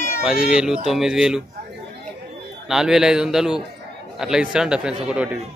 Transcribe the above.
10,000, 9,000, 4,500 అట్లా ఇస్తారంట ఫ్రెండ్స్ ఒకటోటి.